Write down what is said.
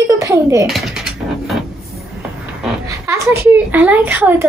Good painting. That's actually, I like how it